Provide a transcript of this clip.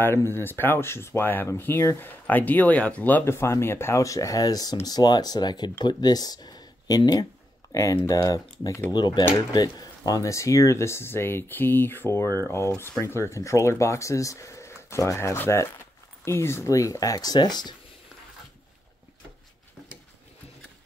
Items in this pouch is why I have them here. Ideally, I'd love to find me a pouch that has some slots that I could put this in there and make it a little better. But on this here, this is a key for all sprinkler controller boxes. So I have that easily accessed.